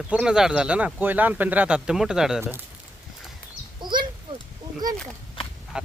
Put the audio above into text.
पूर्ण झाड झालं ना. कोय लहानपणी राहतात, ते मोठं झाड झालं. उगन उगन का?